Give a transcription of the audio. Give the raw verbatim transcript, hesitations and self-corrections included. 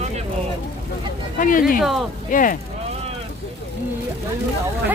황 의원님. 그래서 예. 이.